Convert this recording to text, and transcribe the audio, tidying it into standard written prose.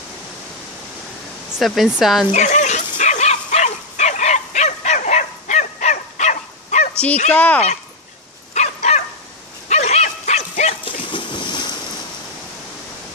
Sta pensando. Chico!